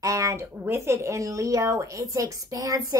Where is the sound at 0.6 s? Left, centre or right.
Right.